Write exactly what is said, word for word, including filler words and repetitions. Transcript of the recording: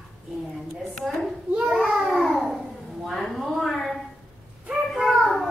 And this one? Yellow. One more. Purple.